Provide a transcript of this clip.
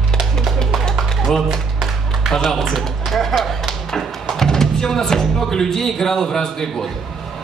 Вот, пожалуйста. Вообще у нас очень много людей играло в разные годы.